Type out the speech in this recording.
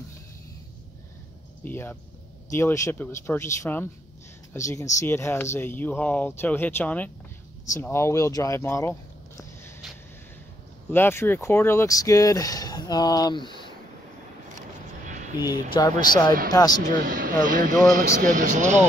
The dealership it was purchased from. As you can see, it has a UHaul tow hitch on it. It's an all-wheel drive model. Left rear quarter looks good. The driver's side passenger rear door looks good. There's a little